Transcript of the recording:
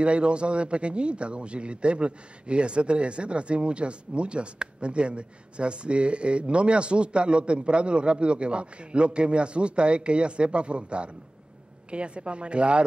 Airosa desde pequeñita, como Shirley Temple, y etcétera, etcétera, así muchas, muchas, ¿me entiendes? O sea, no me asusta lo temprano y lo rápido que va. Lo que me asusta es que ella sepa afrontarlo. Que ella sepa manejar. Claro.